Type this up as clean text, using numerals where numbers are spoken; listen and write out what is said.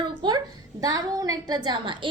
উপর দারুণ একটা জামা।